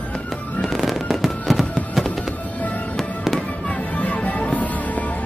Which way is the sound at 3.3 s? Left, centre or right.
Left.